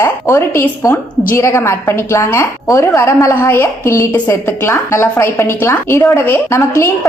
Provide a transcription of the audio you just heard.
ஒரு டீஸ்பூன் ஜீரகம் ஆட் பண்ணிக்கலாங்க. ஒரு வரமிளகாய கிள்ளிட்டு சேர்த்துக்கலாம். நல்லா ஃப்ரை பண்ணிக்கலாம். இதோடவே நம்ம கிளீன்